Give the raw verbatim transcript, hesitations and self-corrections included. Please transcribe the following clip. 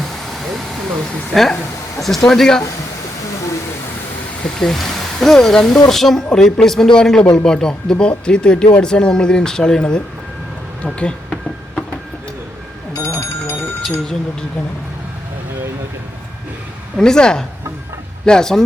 ഏ സിസ്റ്റമാറ്റിക്കാ. ഓക്കെ, ഇത് രണ്ട് വർഷം റീപ്ലേസ്മെൻറ്റ് വാറണ്ടിയുള്ള ബൾബാട്ടോ. ഇതിപ്പോൾ ത്രീ തേർട്ടി വാട്ട്സാണ് നമ്മളിതിൽ ഇൻസ്റ്റാൾ ചെയ്യണത്. ഓക്കെ, അപ്പോൾ ചേഞ്ച് ചെയ്തുകൊണ്ടിരിക്കുകയാണ്. ഉണ്ണീസാ അല്ലേ? സ്വന്തം.